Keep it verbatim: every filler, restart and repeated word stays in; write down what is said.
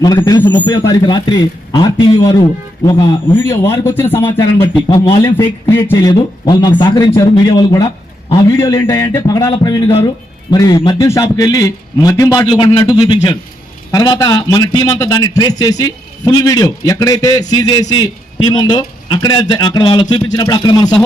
మనకు తెలుసు, ముప్పయో తారీఖు రాత్రి ఆర్టీవీ వారు ఒక వీడియో, వారికి వచ్చిన సమాచారాన్ని బట్టి, పాపం వాళ్ళేం ఫేక్ క్రియేట్ చేయలేదు, వాళ్ళు మాకు సహకరించారు మీడియా వాళ్ళు కూడా. ఆ వీడియోలు ఏంటంటే పగడాల ప్రవీణ్ గారు మరి మద్యం షాప్కి వెళ్ళి మద్యం బాటిల్ కొంటున్నట్టు చూపించారు. తర్వాత మన టీం అంతా దాన్ని ట్రేస్ చేసి ఫుల్ వీడియో ఎక్కడైతే సీజ్ చేసి టీం ఉందో అక్కడే అక్కడ వాళ్ళు చూపించినప్పుడు అక్కడ మన సహో.